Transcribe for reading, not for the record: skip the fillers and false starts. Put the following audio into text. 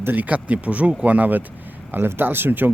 Delikatnie pożółkła nawet, ale w dalszym ciągu.